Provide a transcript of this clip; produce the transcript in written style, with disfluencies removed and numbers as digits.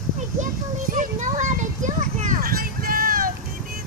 I can't believe I know how to do it now. I know. Me neither.